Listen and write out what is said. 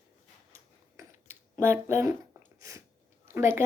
Bekle. Bekle.